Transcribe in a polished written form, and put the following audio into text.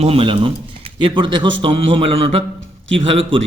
মেলানো। এরপর দেখো স্তম্ভ মেলানোটা কিভাবে করি।